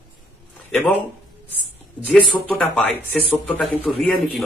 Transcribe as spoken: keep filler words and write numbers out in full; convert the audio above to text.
এবং যে সত্যটা পায় সে সত্যটা কিন্তু রিয়ালিটি।